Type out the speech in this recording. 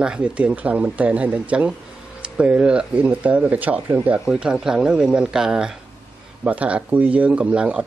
ណាស់វាទាញខ្លាំងមែនតើហើយអញ្ចឹងពេល inverter វាកញ្ឆក់ភ្លើងពីអាគុយខ្លាំងខ្លាំងហ្នឹងវាមានការបើថាអាគុយយើងកម្លាំងអត់។